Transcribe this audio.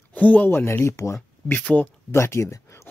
Huwa wanalipwa before 30th.